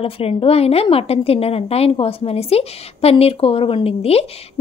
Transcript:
Friend ఆయన mutton తిన్నారంట, ఆయన కోసం అనేసి పన్నీర్ కూర వండింది.